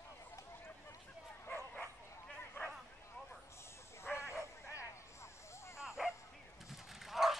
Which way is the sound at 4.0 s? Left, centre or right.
Left.